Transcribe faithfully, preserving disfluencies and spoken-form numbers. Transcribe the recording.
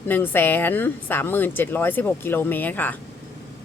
หนึ่งแสนสามหมื่นเจ็ดร้อยสิบหก กิโลเมตรค่ะ